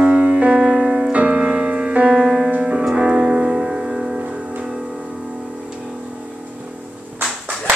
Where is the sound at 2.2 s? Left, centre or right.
Centre.